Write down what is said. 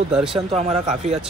दर्शन तो हमारा काफ़ी अच्छा।